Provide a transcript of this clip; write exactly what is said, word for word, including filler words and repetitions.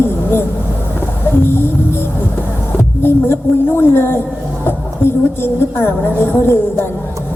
หญิงเนี่ย นี่นี่ นี่เหมือนกับปุยนุ่นเลย ไม่รู้จริงหรือเปล่านะนี่เขาลือกัน